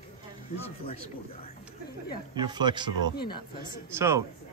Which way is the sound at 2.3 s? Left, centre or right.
Centre.